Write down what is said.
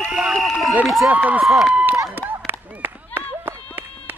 זה ניצח את המשחק.